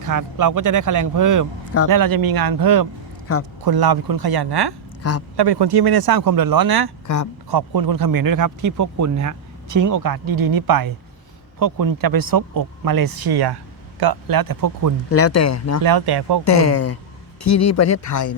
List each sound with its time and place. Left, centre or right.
0.0 s speech: right
5.0 s a man's voice: left
5.4 s speech: right
15.1 s speech: left
15.8 s speech: right
16.4 s speech: left